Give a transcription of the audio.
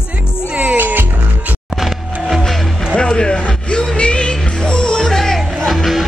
60. Hell yeah. You need cooling.